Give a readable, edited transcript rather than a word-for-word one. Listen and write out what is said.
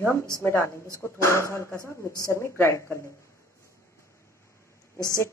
हम इसमें डालेंगे। इसको थोड़ा सा हल्का सा मिक्सर में ग्राइंड कर लेंगे, इससे।